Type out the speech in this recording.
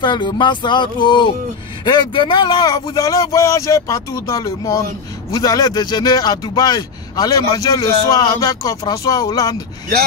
Fait le Massato. Et demain là, vous allez voyager partout dans le monde. Vous allez déjeuner à Dubaï, aller manger le soir avec François Hollande.